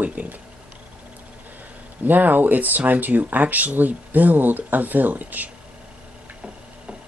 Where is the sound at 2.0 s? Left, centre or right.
Right.